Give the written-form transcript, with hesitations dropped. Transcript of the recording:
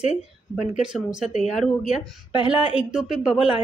बनकर समोसा तैयार हो गया। पहला एक दो पे बबल आया।